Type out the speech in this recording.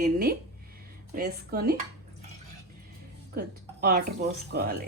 దీన్ని వేసుకొని కొంచెం వాటర్ పోసుకోవాలి.